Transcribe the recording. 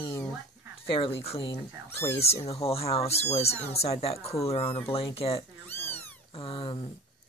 Fairly clean place in the whole house was inside that cooler on a blanket.